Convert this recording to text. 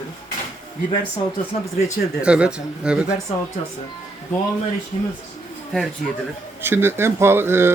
Biber salçasına biz reçel deriz zaten. Biber salçası. Doğal nar ekşimiz tercih edilir. Şimdi en pahalı.